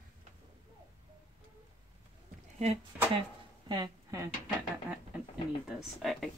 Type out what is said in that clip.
I need this. I